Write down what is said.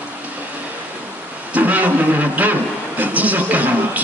Débat numéro 2 à 10h40.